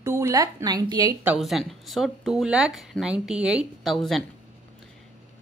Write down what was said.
2,98,000. So 2,98,000.